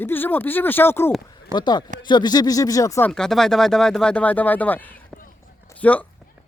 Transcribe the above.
І біжимо, біжимо ще округ. Отак. Все, біжи, біжи, біжи, Оксанка. Давай, давай, давай, давай, давай, давай, давай. Все.